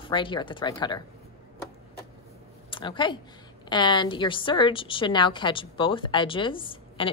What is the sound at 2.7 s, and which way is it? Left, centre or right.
A woman's voice, centre.